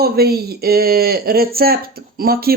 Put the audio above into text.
Новий рецепт.